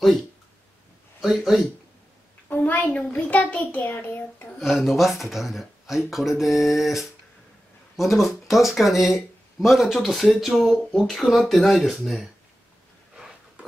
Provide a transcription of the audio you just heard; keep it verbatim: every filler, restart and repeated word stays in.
おい。おいおい。お前伸び立ててやれよと。あ、伸ばすとダメだよ。はい、これです。まあでも確かにまだちょっと成長大きくなってないですね。